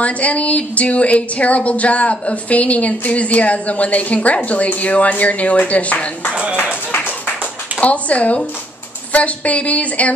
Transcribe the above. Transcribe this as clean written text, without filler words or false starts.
Aunt Annie do a terrible job of feigning enthusiasm when they congratulate you on your new addition. Also, fresh babies and